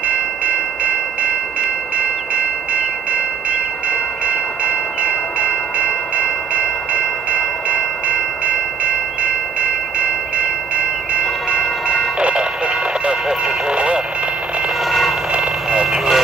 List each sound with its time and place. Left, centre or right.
0.1 s train: right
13.7 s radio: right
14.9 s a sound: centre
15.8 s vehicle: centre